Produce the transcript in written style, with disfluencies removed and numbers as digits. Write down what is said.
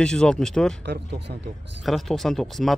564 40 99. 40 99.